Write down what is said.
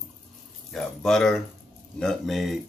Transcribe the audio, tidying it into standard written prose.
Got butter, nutmeg,